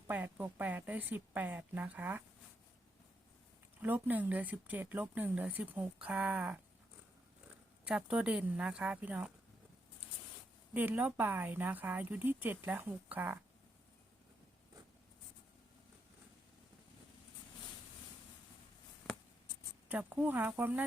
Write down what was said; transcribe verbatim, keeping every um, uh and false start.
แปดบวกแปดได้สิบแปดนะคะ ลบหนึ่งเหลือสิบเจ็ดลบหนึ่งเหลือสิบหกค่ะ จับตัวเด่นนะคะพี่น้อง เด่นรอบบ่ายนะคะ อยู่ที่เจ็ดและหกค่ะ จับคู่หาความน่า